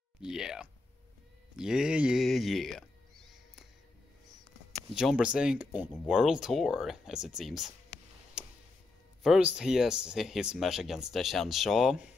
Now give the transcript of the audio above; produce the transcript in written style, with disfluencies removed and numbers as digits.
Yeah. Yeah. John Brzenk on World Tour, as it seems. First, he has his match against Deshan Shaw.